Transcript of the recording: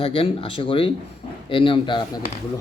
থাকেন, আশা করি এই নিয়মটা আর আপনাদের ভুল।